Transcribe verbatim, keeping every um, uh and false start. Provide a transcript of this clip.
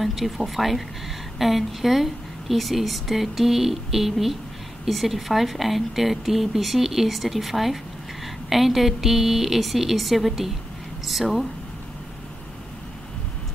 One three four five, and here this is the D A B is thirty-five and the D B C is thirty-five and the D A C is seventy. So.